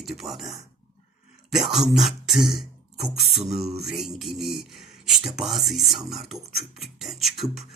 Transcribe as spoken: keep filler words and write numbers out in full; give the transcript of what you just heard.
Bana. Ve anlattı kokusunu, rengini. İşte bazı insanlar da o çöplükten çıkıp.